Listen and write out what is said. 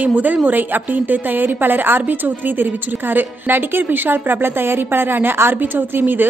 முதல் முறை அப்படின்ட்டு தயாரிப்பாளர் RB Chowdhury தெரிவிச்சிருக்காரு. நடிகர் விஷால் பிரபல தயாரிப்பாளரான RB Chowdhury மீது